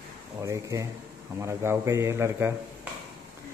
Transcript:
और एक है हमारा गांव का ये लड़का।